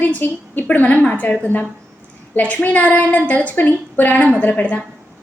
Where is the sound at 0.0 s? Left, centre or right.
Left.